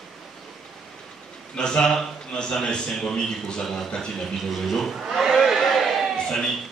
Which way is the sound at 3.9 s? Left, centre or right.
Centre.